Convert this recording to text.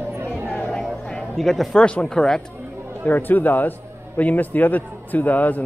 In a lifetime. You got the first one correct. There are two thes, but you missed the other two thes. And